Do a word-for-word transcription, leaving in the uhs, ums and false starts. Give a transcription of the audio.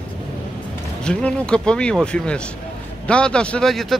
Zic, nu, nu, că pe mine mă filmez. Da, dar se vede tot.